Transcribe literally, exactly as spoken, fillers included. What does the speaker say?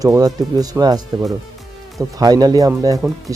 জগদ্ধাত্রী পুজোর সময় আসতে পারো। তো ফাইনালি আমরা এখন।